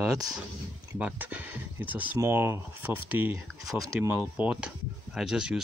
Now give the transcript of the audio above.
But it's a small 50 ml pot. I just use.